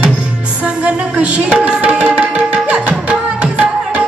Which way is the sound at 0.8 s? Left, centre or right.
Right.